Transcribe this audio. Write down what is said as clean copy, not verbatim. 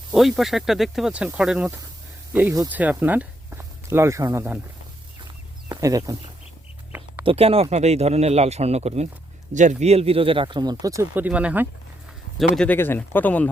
ওই পাশে একটা দেখতে পাচ্ছেন খড়ের মতো, এই হচ্ছে আপনার লাল স্বর্ণ ধান। এই দেখুন। তো কেন আপনারা এই ধরনের লাল স্বর্ণ করবেন, যার বিএলবি রোগের আক্রমণ প্রচুর পরিমাণে হয়? জমিতে দেখেছেন কত মন?